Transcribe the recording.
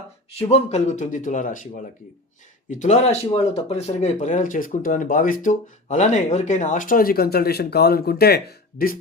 శుభం కలుగుతుంది తులారాశి వాళ్ళకి. ఈ తులారాశి వాళ్ళు తప్పనిసరిగా ఈ పరిహారాలు చేసుకుంటారని భావిస్తూ, అలానే ఎవరికైనా ఆస్ట్రాలజీ కన్సల్టేషన్ కావాలనుకుంటే.